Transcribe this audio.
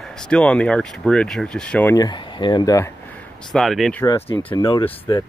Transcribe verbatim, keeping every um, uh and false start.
Still on the arched bridge, I was just showing you, and uh, just thought it interesting to notice that.